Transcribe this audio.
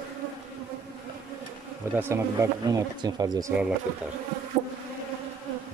Vă dați seama că bag mult mai puțin față de salariul la cântar.